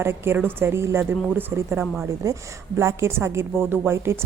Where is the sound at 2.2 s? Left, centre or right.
Right.